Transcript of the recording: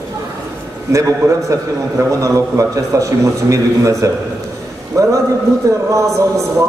Ne bucurăm să fim împreună în locul acesta și mulțumim lui Dumnezeu. Ми раді бути разом з вами.